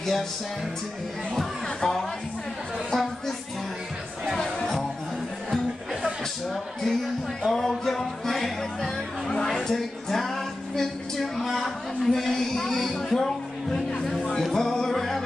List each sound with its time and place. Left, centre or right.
1.8 s speech: centre
2.9 s music: centre
4.4 s music: centre
6.5 s speech: centre